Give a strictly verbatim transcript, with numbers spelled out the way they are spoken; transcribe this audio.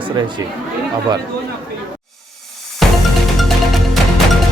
રહેશે. આભાર.